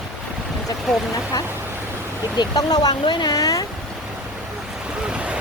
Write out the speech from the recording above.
มันจะคมนะคะ เด็กๆต้องระวังด้วยนะ